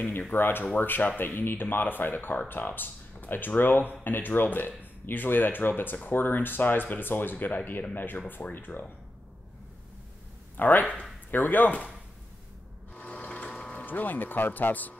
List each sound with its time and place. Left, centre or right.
0.3 s speech: left
10.6 s speech: left
12.9 s ratchet: left
13.7 s speech: left